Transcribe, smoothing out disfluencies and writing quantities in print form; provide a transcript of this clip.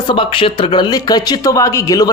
ಲೋಕಸಭಾ ಕ್ಷೇತ್ರಗಳಲ್ಲಿ ಖಚಿತವಾಗಿ ಗೆಲುವನ್ನು.